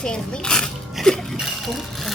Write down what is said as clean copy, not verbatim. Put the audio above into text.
Chansley.